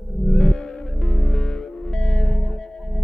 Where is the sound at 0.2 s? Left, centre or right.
Centre.